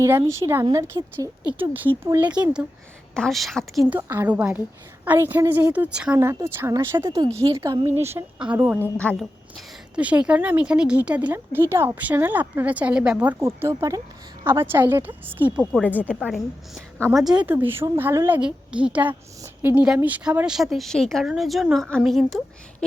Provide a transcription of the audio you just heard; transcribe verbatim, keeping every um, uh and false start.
নিরামিষই রান্নার ক্ষেত্রে একটু ঘি পড়লে কিন্তু তার স্বাদ কিন্তু আরও বাড়ে। আর এখানে যেহেতু ছানা, তো ছানার সাথে তো ঘিয়ের কম্বিনেশন আরও অনেক ভালো। তো সেই কারণে আমি এখানে ঘিটা দিলাম। ঘিটা অপশনাল, আপনারা চাইলে ব্যবহার করতেও পারেন, আবার চাইলে এটা স্কিপও করে যেতে পারেন। আমার যেহেতু ভীষণ ভালো লাগে ঘিটা এই নিরামিষ খাবারের সাথে, সেই কারণের জন্য আমি কিন্তু।